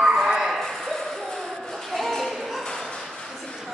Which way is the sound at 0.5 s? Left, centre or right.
Centre.